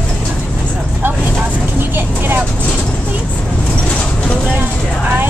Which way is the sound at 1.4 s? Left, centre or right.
Right.